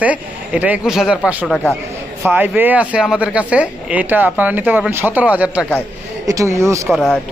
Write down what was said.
এটা 21,500 টাকা। 5A আছে আমাদের কাছে, এটা আপনারা নিতে পারবেন 17,000 টাকায়, একটু ইউজ করা।